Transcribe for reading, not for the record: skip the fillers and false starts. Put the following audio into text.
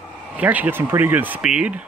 You can actually get some pretty good speed.